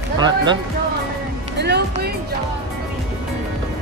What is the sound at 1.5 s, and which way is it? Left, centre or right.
Music, right.